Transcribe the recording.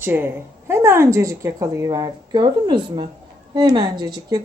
C. Hemencecik yakalayıverdik. Gördünüz mü? Hemencecik.